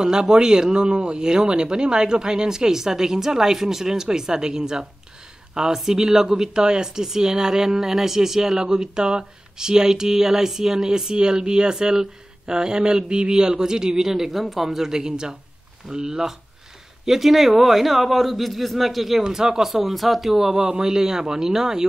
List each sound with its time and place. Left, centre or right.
0.0 s speech: centre
15.0 s a man's voice: centre
19.2 s speech: centre
20.5 s speech: right
20.8 s speech: centre